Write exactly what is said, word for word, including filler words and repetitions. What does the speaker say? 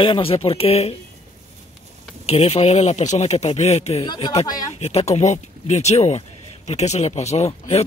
Ya no sé por qué querés fallarle a la persona que tal vez este, No te va a está, fallar. está con vos bien chivo, porque eso le pasó. Eso.